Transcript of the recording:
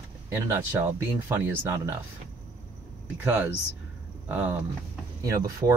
In a nutshell, being funny is not enough. Because, you know, before